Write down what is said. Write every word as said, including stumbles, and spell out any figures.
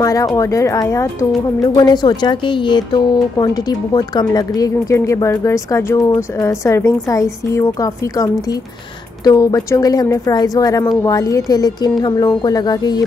हमारा ऑर्डर आया तो हम लोगों ने सोचा कि ये तो क्वांटिटी बहुत कम लग रही है, क्योंकि उनके बर्गर्स का जो सर्विंग साइज़ थी वो काफ़ी कम थी। तो बच्चों के लिए हमने फ्राइज़ वगैरह मंगवा लिए थे, लेकिन हम लोगों को लगा कि ये।